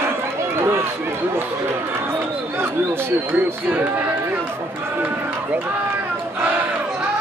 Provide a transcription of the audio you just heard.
Real shit, real shit. Real shit, real shit. Real fucking shit, brother.